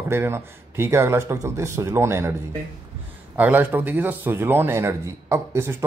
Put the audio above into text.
पकड़े रहना, ठीक है। अगला स्टॉक चलते हैं सुजलॉन एनर्जी। अगला स्टॉक देखिए सर सुजलॉन एनर्जी। अब इस स्टॉक